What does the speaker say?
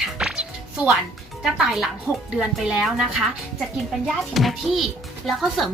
ส่วนกระต่ายหลัง 6 เดือนไปแล้วนะคะ จะกินเป็นหญ้าทิโมธีแล้วก็เสริม